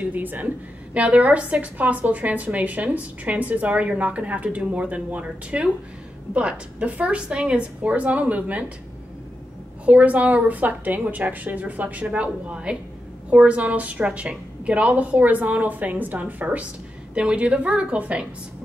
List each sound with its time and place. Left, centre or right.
0.0 s a woman's voice: right
9.8 s a woman's voice: right
17.1 s a woman's voice: right